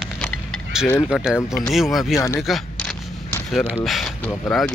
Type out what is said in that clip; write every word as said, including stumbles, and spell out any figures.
Train का time तो नहीं हुआ अभी आने का, फिर अल्लाह दुआ।